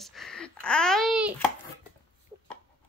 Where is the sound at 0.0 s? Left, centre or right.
Centre.